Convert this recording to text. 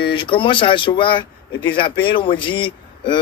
Je commence à recevoir des appels, on me dit.